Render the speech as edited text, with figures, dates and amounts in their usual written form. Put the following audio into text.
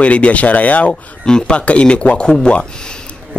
Ile biashara yao mpaka imekuwa kubwa.